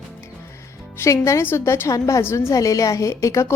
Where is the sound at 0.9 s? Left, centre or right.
Left.